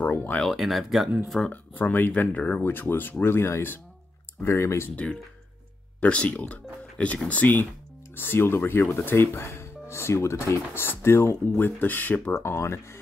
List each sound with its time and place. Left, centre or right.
0.0 s speech: left
0.5 s speech: centre
1.5 s speech: left
2.6 s speech: left
4.9 s speech: left
8.2 s speech: left
10.8 s speech: left
12.4 s speech: left